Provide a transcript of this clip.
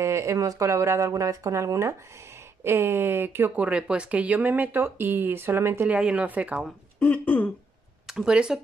Hemos colaborado alguna vez con alguna. ¿Qué ocurre? Pues que yo me meto y solamente le hay en 11 Count. Por eso.